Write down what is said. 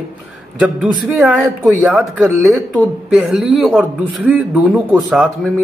जब दूसरी आयत को याद कर ले तो पहली और दूसरी दोनों को साथ में।